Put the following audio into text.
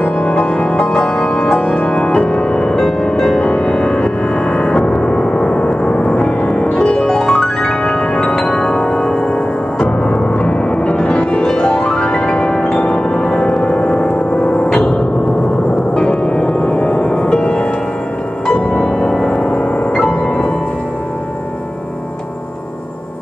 (no speech)